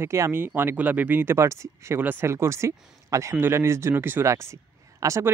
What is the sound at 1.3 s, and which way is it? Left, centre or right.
Speech, right.